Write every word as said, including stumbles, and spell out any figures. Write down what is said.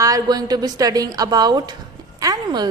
Are going to be studying about animals.